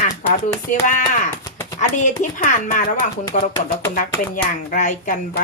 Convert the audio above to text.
ขอดูซิว่า อดีตที่ผ่านมาระหว่างคุณกรกฎและคนรักเป็นอย่างไรกันบ้าง